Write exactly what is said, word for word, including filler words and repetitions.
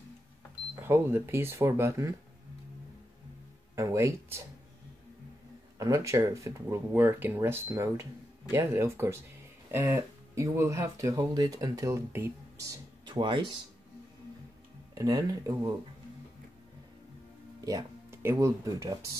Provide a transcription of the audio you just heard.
Hold the P S four button and wait. I'm not sure if it will work in rest mode. Yes, of course. Uh, you will have to hold it until it beeps twice, and then it will, yeah, it will boot up.